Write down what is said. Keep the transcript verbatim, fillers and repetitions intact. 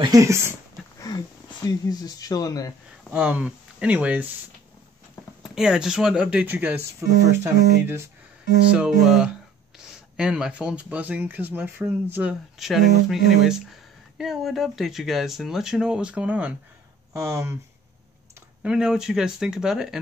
Anyways, see, he's just chilling there. Um, anyways, yeah, I just wanted to update you guys for the first time in ages. So, uh, and my phone's buzzing 'cause my friend's, uh, chatting with me. Anyways, yeah, I wanted to update you guys and let you know what was going on. Um, let me know what you guys think about it, and